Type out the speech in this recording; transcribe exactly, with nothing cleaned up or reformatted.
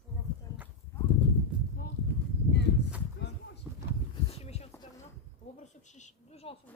Pół roku temu. No, nie wiem, z trzy miesiące temu, no. Bo po prostu przysz... dużo osób.